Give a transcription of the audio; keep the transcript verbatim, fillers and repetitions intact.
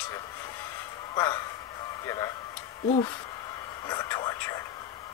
Well, you know. Oof. You're tortured.